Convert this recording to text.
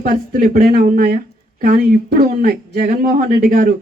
పరిస్థితులు ఎప్పుడైనా ఉన్నాయా? కానీ ఇప్పుడు ఉన్నాయి. జగన్మోహన్ రెడ్డి గారు.